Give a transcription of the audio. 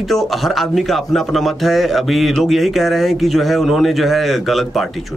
तो हर आदमी का अपना अपना मत है। अभी लोग यही कह रहे हैं कि जो है उन्होंने जो है गलत पार्टी चुनी।